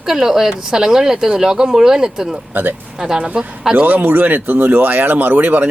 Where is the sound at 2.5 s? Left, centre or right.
Right.